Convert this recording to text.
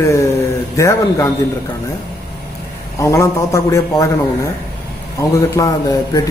தேவன் காந்தின்னு இருக்காங்க. அவங்கெல்லாம் தாத்தா கூடயே பழகினவங்க. அவங்ககிட்டலாம் அந்த பேட்டி.